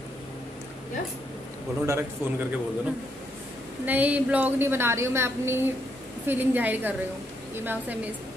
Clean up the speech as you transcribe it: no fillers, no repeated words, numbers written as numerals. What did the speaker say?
क्या? बोलो, direct phone करके बोल देना। नहीं, ब्लॉग नहीं बना रही हूँ मैं, अपनी फीलिंग जाहिर कर रही हूँ कि मैं उसे मिस।